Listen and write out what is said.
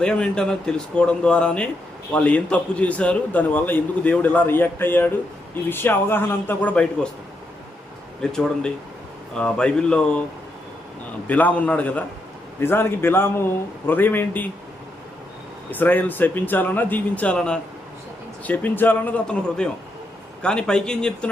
హృదయం ఏంటన్నది తెలుసుకోవడం ద్వారానే వాళ్ళు ఏం తప్పు చేశారు, దానివల్ల ఎందుకు దేవుడు ఇలా రియాక్ట్ అయ్యాడు, ఈ విషయ అవగాహన అంతా కూడా బయటకు వస్తుంది. మీరు చూడండి, బైబిల్లో బిలాము ఉన్నాడు కదా. నిజానికి బిలాము హృదయం ఏంటి? ఇశ్రాయేలు శపించాలనా దీవించాలనా? శపించాలన్నది అతని హృదయం. కానీ పైకి ఏం చెప్తున్నాడు?